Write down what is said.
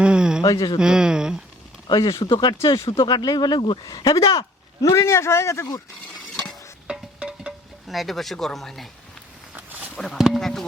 ওই যে সুতো, ওই যে সুতো কাটছে, ওই সুতো কাটলেই বলে গুড়। হ্যাঁ বিদা, নুড়ি নিয়ে আসো, হয়ে গেছে গুড়। না, এটা বেশি গরম হয় নাই। ওরে বাবা, না একটু।